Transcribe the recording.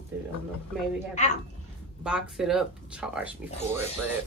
I don't know, maybe have to box it up, charge me for it, but.